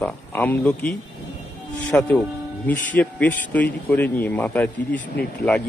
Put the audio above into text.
আমলকি সাথেও মিশিয়ে পেস্ট তৈরি করে নিয়ে মাথায় 30 মিনিট লাগিয়ে।